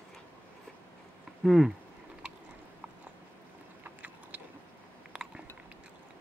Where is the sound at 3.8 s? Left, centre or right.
Right.